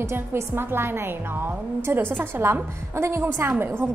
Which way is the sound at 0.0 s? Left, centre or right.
Right.